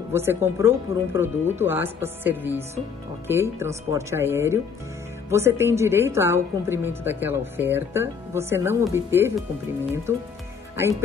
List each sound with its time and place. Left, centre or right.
0.1 s a woman's voice: centre